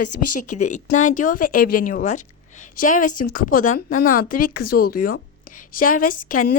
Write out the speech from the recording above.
Bir şekilde ikna ediyor ve evleniyorlar. Gervais'in Coupeau'dan Nana adlı bir kızı oluyor. Gervais kendine